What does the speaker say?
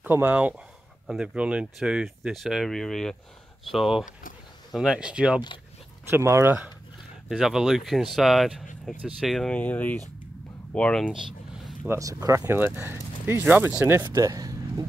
Come out and they've run into this area here. So the next job tomorrow is have a look inside if to see any of these warrens. Well, that's a cracking lid. These rabbits are nifty.